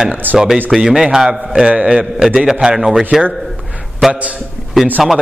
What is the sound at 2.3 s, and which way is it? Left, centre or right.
Speech, centre.